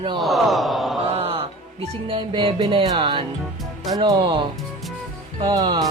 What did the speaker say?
Ano? Ah, gising na yung bebe na yan. Ano? Ah.